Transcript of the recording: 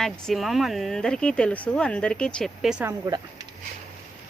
Maximum అందరికీ తెలుసు, అందరికీ చెప్పేశాం కూడా.